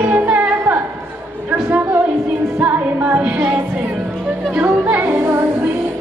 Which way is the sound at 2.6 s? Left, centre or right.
Right.